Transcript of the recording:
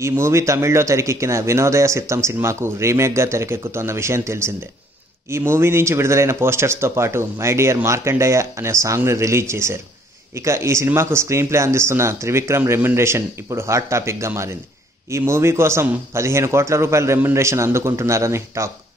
ఈ మూవీ తమిళ్లో తెరకెక్కిన వినోదయ సిత్తం సినిమాకు రీమేక్గా తెరకెక్కుతోన్న విషయం తెలిసిందే. ఈ మూవీ నుంచి విడుదలైన పోస్టర్స్తో పాటు my dear Markandeya అనే సాంగ్ను రిలీజ్ చేశారు. ఇక ఈ సినిమాకు స్క్రీన్ ప్లే అందిస్తున్న త్రివిక్రమ్ రెమ్యునరేషన్ ఇప్పుడు హాట్ టాపిక్గా మారింది. ఈ మూవీ కోసం 15 కోట్ల రూపాయల రెమ్యునరేషన్ అందుకుంటున్నారని టాక్.